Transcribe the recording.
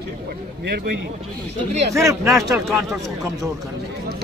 सिर्फ national conference को कमजोर करने।